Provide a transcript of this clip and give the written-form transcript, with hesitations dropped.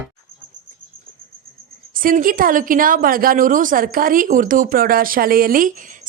ಸಿಂದಗಿ ತಾಲೂಕಿನ ಬಳಗಾನೂರು ಸರ್ಕಾರಿ ಉರ್ದು ಪ್ರೌಢಶಾಲೆಯಲ್ಲಿ.